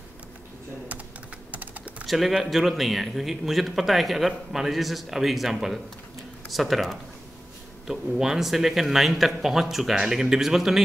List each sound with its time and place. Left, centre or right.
1.5 s typing: right
2.0 s a man's voice: centre